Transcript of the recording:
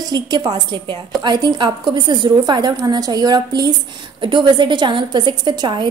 Click के फासले पे है। तो I think आपको भी इससे ज़रूर फ़ायदा उठाना चाहिए और आप please do visit the channel Physics with Shahid।